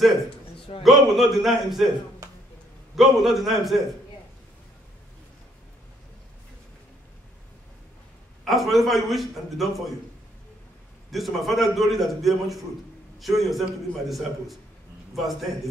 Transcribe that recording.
Himself. Right. God will not deny himself. God will not deny himself. Ask whatever you wish and be done for you. This to my Father's glory that you bear much fruit, showing yourself to be my disciples. Verse 10.